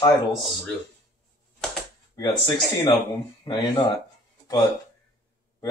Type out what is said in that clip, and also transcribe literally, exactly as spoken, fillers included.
Idols. I'm real. We got sixteen of them. No, you're not. But we